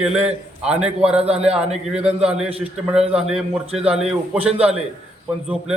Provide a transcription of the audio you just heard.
गेले, अनेक वाऱ्या झाल्या, अनेक निवेदन झाले, शिष्टमंडळ झाले, मोर्चे झाले, उपोषण झाले, पण झोपले.